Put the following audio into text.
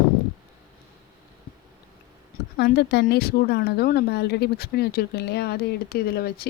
அந்த தண்ணி சூடானதும் நம்ம ஆல்ரெடி மிக்ஸ் பண்ணி வச்சுருக்கோம் இல்லையா, அதை எடுத்து இதில் வச்சு.